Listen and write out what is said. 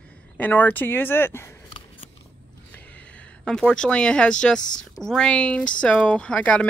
in order to use it. Unfortunately, it has just rained, so I got to